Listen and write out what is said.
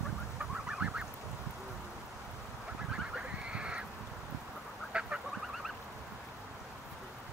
(no speech)